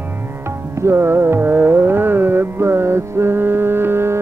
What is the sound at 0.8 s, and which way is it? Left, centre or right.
Music, right.